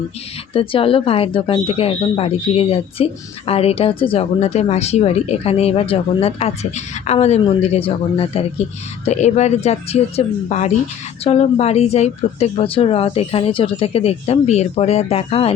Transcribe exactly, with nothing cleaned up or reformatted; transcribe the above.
তো চলো ভাইয়ের দোকান থেকে এখন বাড়ি ফিরে যাচ্ছি। আর এটা হচ্ছে জগন্নাথের মাসি বাড়ি, এখানে এবার জগন্নাথ আছে, আমাদের মন্দিরে জগন্নাথ আর কি। তো এবার যাচ্ছি হচ্ছে বাড়ি। চলো বাড়ি যাই। প্রত্যেক বছর রথ এখানে ছোটো থেকে দেখতাম, বিয়ের পরে আর দেখা হয়।